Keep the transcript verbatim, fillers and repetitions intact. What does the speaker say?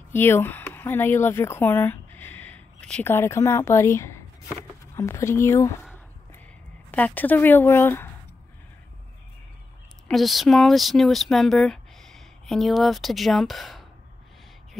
You. I know you love your corner, but you gotta come out, buddy. I'm putting you back to the real world. You're the smallest, newest member, and you love to jump.